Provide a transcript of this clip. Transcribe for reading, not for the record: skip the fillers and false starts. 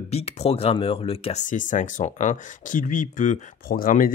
Big Programmer, le KC501, qui lui peut programmer.